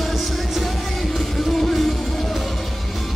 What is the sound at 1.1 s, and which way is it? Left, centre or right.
Music, centre.